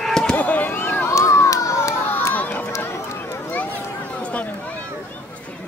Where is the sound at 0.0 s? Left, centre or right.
Centre.